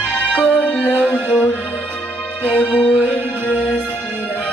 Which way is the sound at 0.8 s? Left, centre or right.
Left.